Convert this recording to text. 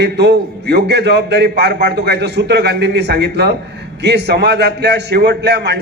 तो योग्य जबाबदारी पार पाडतो का? याचं सूत्र गांधींनी सांगितलं की समाजातल्या शेवटल्या माणसाला.